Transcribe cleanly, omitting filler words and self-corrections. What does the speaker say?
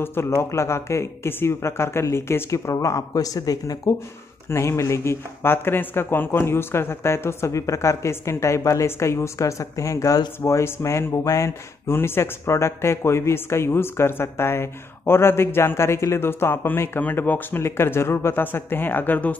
दोस्तों लॉक लगा के किसी भी प्रकार का लीकेज की प्रॉब्लम आपको इससे देखने को नहीं मिलेगी। बात करें इसका कौन कौन यूज़ कर सकता है, तो सभी प्रकार के स्किन टाइप वाले इसका यूज़ कर सकते हैं। Girls, boys, man, women, unisex product है, कोई भी इसका यूज़ कर सकता है। और अधिक जानकारी के लिए दोस्तों आप हमें कमेंट बॉक्स में लिखकर ज़रूर बता सकते हैं। अगर दोस्तों।